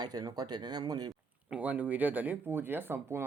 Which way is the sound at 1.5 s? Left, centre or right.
Right.